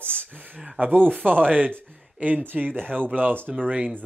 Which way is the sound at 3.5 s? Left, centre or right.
Centre.